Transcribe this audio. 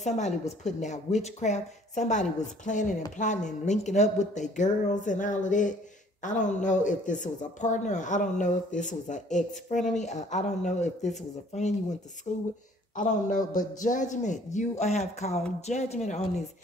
Somebody was putting out witchcraft. Somebody was planning and plotting and linking up with their girls and all of that. I don't know if this was a partner. Or I don't know if this was an ex-frenemy. I don't know if this was a friend you went to school with. I don't know. But judgment, you have called judgment on this.